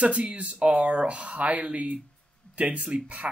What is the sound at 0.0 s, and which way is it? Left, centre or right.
Speech, right.